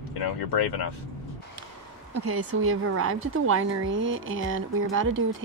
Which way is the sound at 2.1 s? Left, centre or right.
Right.